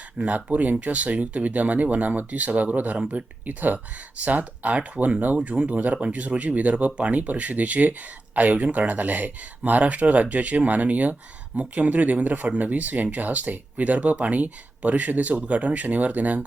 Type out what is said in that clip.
नागपूर यांच्या संयुक्त विद्यमाने वनामती सभागृह, धरमपेठ इथं 7, 8 व 9 जून 2025 रोजी विदर्भ पाणी परिषदेचे आयोजन करण्यात आले आहे. महाराष्ट्र राज्याचे माननीय मुख्यमंत्री देवेंद्र फडणवीस यांच्या हस्ते विदर्भ पाणी परिषदेचे उद्घाटन शनिवार दिनांक.